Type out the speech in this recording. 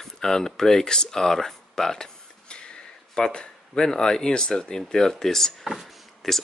and brakes are bad. But when I insert in there this